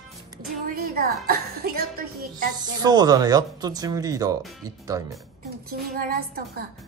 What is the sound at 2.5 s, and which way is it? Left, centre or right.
Speech, centre.